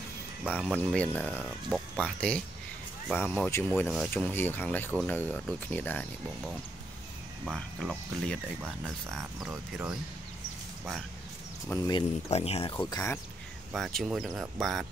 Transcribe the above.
បាទ មិនមានបុកប៉ះទេ។ បាទ មកជាមួយនឹងជំហៀងខាងនេះក៏នៅដូចគ្នាដែរនេះបងបង។ បាទ ក្លុកក្លៀតអី បាទ នៅស្អាត100% បាទ មិនមានបញ្ហាខូចខាត។ បាទ ជាមួយនឹងបាត។